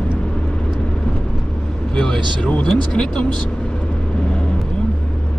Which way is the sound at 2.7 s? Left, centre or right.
Centre.